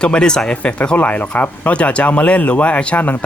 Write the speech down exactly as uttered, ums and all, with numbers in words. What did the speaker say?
ก็ไม่ได้ใส่เอฟเฟกต์เท่าไหร่หรอกครับ นอกจากจะเอามาเล่นหรือว่า action.